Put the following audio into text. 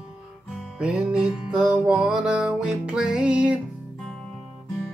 Beneath the water we played.